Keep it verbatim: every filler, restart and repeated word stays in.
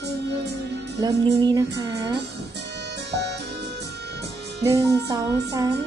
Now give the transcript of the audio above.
เริ่มนิ้วนี้นะคะ หนึ่ง สอง สาม